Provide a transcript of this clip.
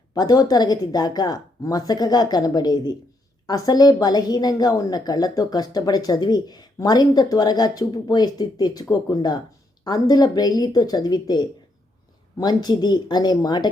10వ తరగతి దాకా మసకగా కనబడేది. అసలే బలహీనంగా ఉన్న కళ్ళతో కష్టపడి చదివి మరింత త్వరగా చూపుపోయే స్థితి తెచ్చుకోకుండా అందుల బ్రెయిలీతో చదివితే మంచిది అనే మాట.